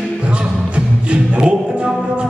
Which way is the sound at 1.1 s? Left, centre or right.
Right.